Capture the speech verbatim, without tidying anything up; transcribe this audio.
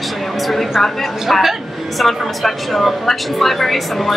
Actually, I was really proud of it. We had Oh, good. someone from a special collections library, someone